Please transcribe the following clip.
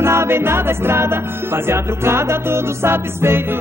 Na beira da estrada, fazia trucada tudo satisfeito.